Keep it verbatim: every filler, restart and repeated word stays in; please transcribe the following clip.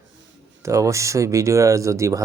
তো অবশ্যই ভিডিওটা যদি ভালো।